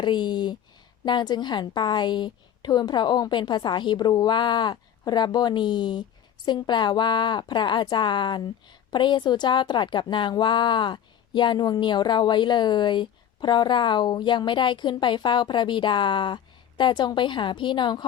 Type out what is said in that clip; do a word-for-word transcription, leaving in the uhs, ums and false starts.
รี นางจึงหันไป ทูลพระองค์เป็นภาษาฮีบรูว่า รับโบนี ซึ่งแปลว่า พระอาจารย์ พระเยซูเจ้าตรัสกับนางว่า อย่าหน่วงเหนี่ยวเราไว้เลย เพราะเรายังไม่ได้ขึ้นไปเฝ้าพระบิดา แต่จงไปหาพี่น้อง